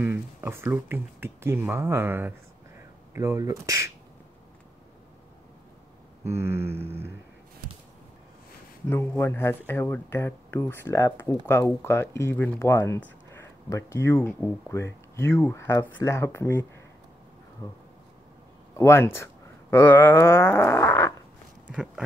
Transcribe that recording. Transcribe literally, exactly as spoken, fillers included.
A floating tiki mask. Lolo. Hmm. No one has ever dared to slap Uka Uka even once. But you, Ukwe, you have slapped me once. Ah!